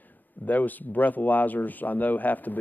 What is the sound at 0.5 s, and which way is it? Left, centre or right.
Speech, left.